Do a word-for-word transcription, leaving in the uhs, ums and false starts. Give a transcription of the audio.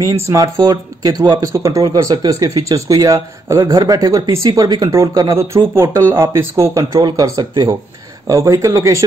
Mean smartphone के through आप इसको कंट्रोल कर सकते हो इसके फीचर्स को, या अगर घर बैठे अगर पीसी पर भी कंट्रोल करना तो थ्रू पोर्टल आप इसको कंट्रोल कर सकते हो। Vehicle location.